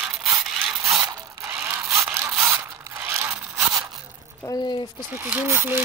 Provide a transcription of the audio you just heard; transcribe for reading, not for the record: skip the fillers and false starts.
Ik ga even laten zien, ik.